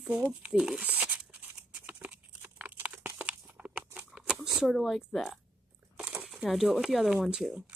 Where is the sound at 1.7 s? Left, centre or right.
Right.